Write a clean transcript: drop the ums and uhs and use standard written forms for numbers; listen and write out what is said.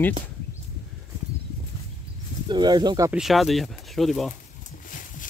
Bonito. Lugarzão caprichado aí, rapaz. Show de bola.